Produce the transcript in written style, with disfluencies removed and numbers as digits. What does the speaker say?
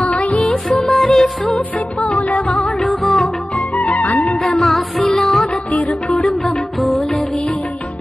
இயேசு மரி சூசை போல வாழுவோம், அந்த மாசில்லாத திருக்குடும்பம் போலவே.